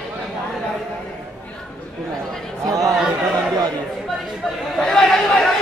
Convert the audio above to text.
हाँ।